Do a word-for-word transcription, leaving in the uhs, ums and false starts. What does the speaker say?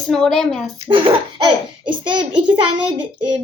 Oraya mı yazsın? Evet, işte iki tane e,